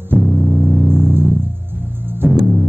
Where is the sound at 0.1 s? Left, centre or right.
Left.